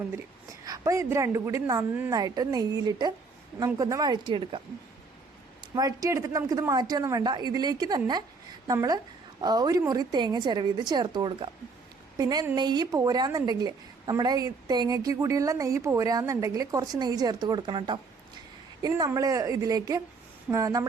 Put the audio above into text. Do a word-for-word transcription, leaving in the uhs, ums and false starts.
മുന്തിരി. അപ്പോൾ ഇത് രണ്ടും കൂടി നന്നായിട്ട് നെയ്യിലിട്ട് നമുക്കൊന്ന് വഴറ്റിയെടുക്കാം. വഴറ്റിയെടുത്തിട്ട് നമുക്കിത് മാറ്റുകയൊന്നും വേണ്ട. ഇതിലേക്ക് തന്നെ നമ്മൾ ഒരു മുറി തേങ്ങ ചിരവിയത് ചേർത്ത് കൊടുക്കാം. പിന്നെ നെയ്യ് പോരാന്നുണ്ടെങ്കിൽ, നമ്മുടെ ഈ തേങ്ങയ്ക്ക് കൂടിയുള്ള നെയ്യ് പോരാന്നുണ്ടെങ്കിൽ കുറച്ച് നെയ്യ് ചേർത്ത് കൊടുക്കണം കേട്ടോ. ഇനി നമ്മൾ ഇതിലേക്ക് നമ്മുടെ